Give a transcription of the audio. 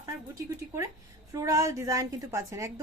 আপনার গুটি গুটি করে ফ্লোরাল ডিজাইন কিন্তু পাচ্ছেন একদম।